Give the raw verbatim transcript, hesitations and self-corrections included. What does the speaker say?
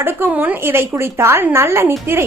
படுக்கும் முன் இதை குடித்தால் நல்ல நித்திரை.